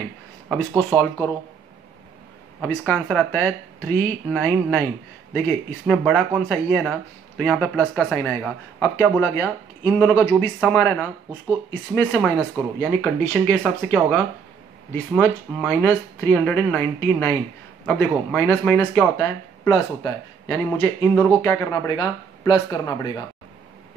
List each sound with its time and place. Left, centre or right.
0.9 s speech: centre
2.6 s speech: centre